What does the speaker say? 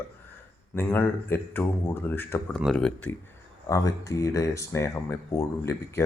നിങ്ങൾ ഏറ്റവും കൂടുതൽ ഇഷ്ടപ്പെടുന്നൊരു വ്യക്തി, ആ വ്യക്തിയുടെ സ്നേഹം എപ്പോഴും ലഭിക്കുക.